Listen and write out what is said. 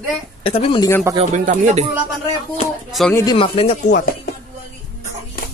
Tapi mendingan pakai obeng Tamiya deh. 38.000. Soalnya dia magnetnya kuat.